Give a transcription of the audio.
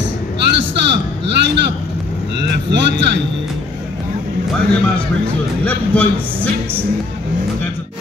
Alistair, line up. Left one time. Why they must break so 11.6.